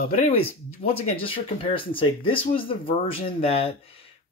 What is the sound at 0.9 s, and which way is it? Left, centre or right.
Speech, left.